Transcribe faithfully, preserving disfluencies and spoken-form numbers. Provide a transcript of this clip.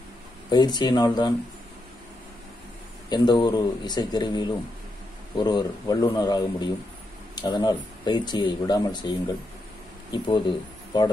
பயிற்சியினால்தான் எந்த ஒரு இசைக்கருவியிலும் ஒருவர் வல்லுநராக முடியும். அதனால் பயிற்சியை விடாமல் செய்யுங்கள். இப்போது பாடல்.